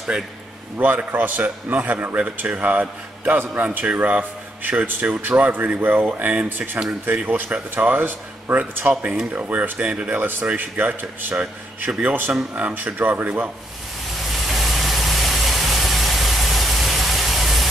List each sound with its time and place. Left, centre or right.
0.7 s a man's voice: right
9.3 s a man's voice: right
10.2 s a man's voice: right
14.3 s vehicle: centre